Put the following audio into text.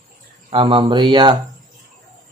Ma'am Rhea.